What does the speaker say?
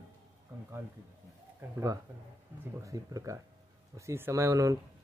कंकाल की रचना। वाह, उसी प्रकार उसी समय उन्होंने।